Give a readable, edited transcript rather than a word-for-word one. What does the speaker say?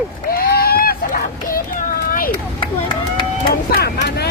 เอ๊ะสลามกรีดเลยสวยมากมองสามมาแน่